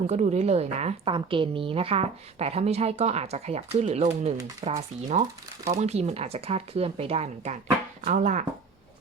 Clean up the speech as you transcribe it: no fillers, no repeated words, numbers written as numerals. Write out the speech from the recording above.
คุณก็ดูได้เลยนะ ตามเกณฑ์นี้นะคะ แต่ถ้าไม่ใช่ก็อาจจะขยับขึ้นหรือลงหนึ่งราศีเนาะเพราะบางทีมันอาจจะคลาดเคลื่อนไปได้เหมือนกัน เอาล่ะ